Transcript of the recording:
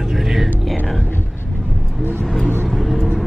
Right here. Yeah.